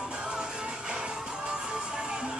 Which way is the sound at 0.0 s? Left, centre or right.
Right.